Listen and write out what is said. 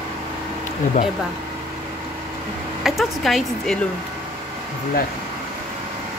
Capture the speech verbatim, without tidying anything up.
Eba. Eba. I thought you can eat it alone. If you like.